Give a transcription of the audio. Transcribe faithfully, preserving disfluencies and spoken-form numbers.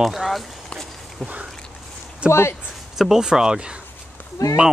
Frog. It's a bull, What? it's a bullfrog. Where?